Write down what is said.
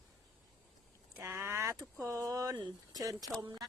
จ้าทุกคนเชิญชมนะ